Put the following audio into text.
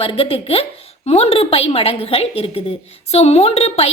வர்க்கத்துக்கு 3 by மடங்குகள் இருக்குது. So 3 by.